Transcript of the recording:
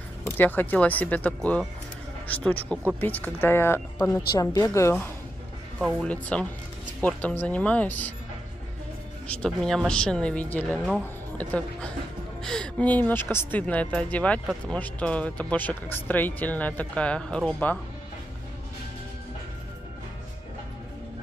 Вот я хотела себе такую штучку купить, когда я по ночам бегаю по улицам, спортом занимаюсь, чтобы меня машины видели. Но это мне немножко стыдно это одевать, потому что это больше как строительная такая роба.